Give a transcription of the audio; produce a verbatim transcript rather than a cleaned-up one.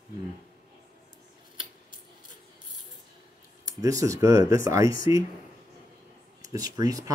Mm. This is good. This icy, this freeze pop.